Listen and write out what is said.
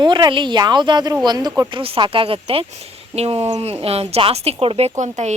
ಮೂರಲ್ಲಿ ಯಾವುದಾದ್ರೂ ಒಂದು ಕೊಟ್ಟರು ಸಾಕಾಗುತ್ತೆ. ನೀವು ಜಾಸ್ತಿ ಕೊಡಬೇಕು ಅಂತ.